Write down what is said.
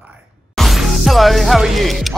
Hello, how are you?